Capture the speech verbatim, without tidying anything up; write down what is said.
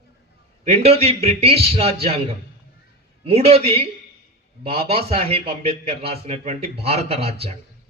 రెండోది బ్రిటిష్ రాజ్యాంగం, మూడోది బాబాసాహెబ్ అంబేద్కర్ రాసినటువంటి భారత రాజ్యాంగం.